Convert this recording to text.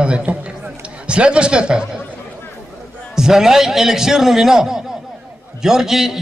Да е тук. Следващата. За най-елексирно вино. Георги.